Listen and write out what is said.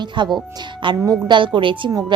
খাবো। আর মুগ ডাল করেছি, মুগ।